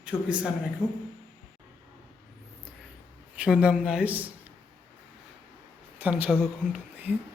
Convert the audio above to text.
చూపిస్తాను మీకు. చూద్దాం గాయస్, తను చదువుకుంటుంది.